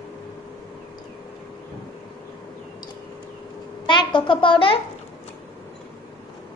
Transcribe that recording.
Add cocoa powder.